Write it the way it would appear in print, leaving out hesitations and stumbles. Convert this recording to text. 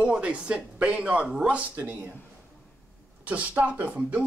They sent Bayard Rustin in to stop him from doing.